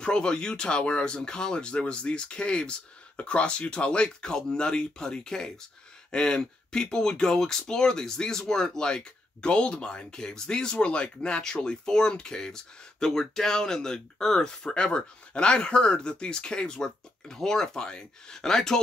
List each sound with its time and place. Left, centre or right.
0.0 s speech: centre